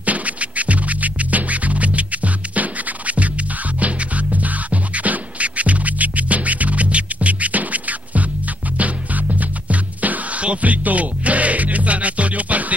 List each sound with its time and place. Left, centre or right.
0.0 s music: right